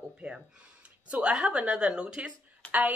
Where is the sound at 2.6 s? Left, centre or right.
Centre.